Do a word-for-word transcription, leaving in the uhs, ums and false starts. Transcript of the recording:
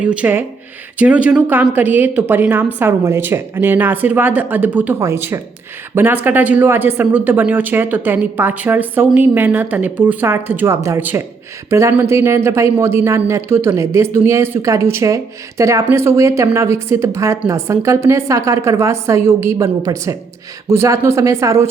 છે. ઝીણું ઝીણું કામ કરીએ તો પરિણામ સારું મળે છે અને એના આશીર્વાદ અદ્ભુત હોય છે. બનાસકાંઠા જિલ્લો આજે સમૃદ્ધ બન્યો છે તો તેની પાછળ સૌની મહેનત અને પુરુષાર્થ જવાબદાર છે. પ્રધાનમંત્રી નરેન્દ્રભાઈ મોદીના નેતૃત્વને દેશ દુનિયાએ સ્વીકાર્યું છે, ત્યારે આપણે સૌએ તેમના વિકસિત ભારતના સંકલ્પને સાકાર કરવા સહયોગી બનવું પડશે. ગુજરાતનો સમય સારો.